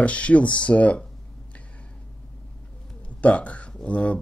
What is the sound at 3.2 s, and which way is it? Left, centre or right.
Speech, left.